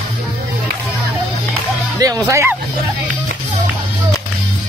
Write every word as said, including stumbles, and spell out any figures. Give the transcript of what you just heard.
Hindi, mo saya.